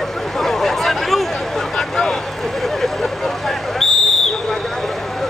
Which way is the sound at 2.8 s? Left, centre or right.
Centre.